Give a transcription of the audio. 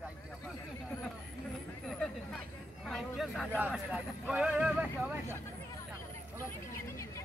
ওই, ওই, ওই, ভাই, ভাই।